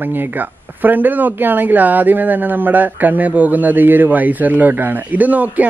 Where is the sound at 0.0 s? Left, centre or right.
Right.